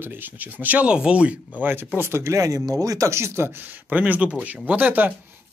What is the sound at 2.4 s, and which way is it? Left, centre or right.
Speech, right.